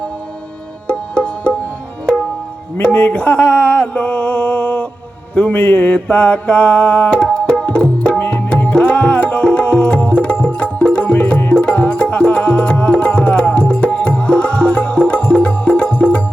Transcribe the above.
मी निघालो, तुम्ही येता का? मी निघालो, तुम्ही येता का?